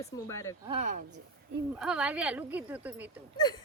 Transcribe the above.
મુબારક. હા, હવે વહેલું કીધું તું મેં તો.